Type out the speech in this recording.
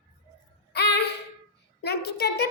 Nanti Teteh.